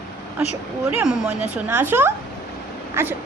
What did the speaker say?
আসো, ওরে আমার ময়না সোনা, আসো আসো।